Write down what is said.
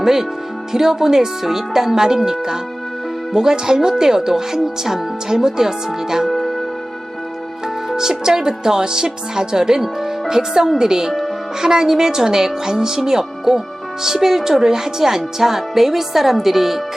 들여보낼 수 있단 말입니까? 뭐가 잘못되어도 한참 잘못되었습니다. 10절부터 14절은 백성들이 하나님의 전에 관심이 없고 11조를 하지 않자 레위 사람들이